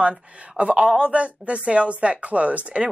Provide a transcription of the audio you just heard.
Month of all the sales that closed. And it